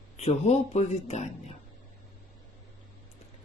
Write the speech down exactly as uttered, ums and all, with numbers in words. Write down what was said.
Цього оповідання.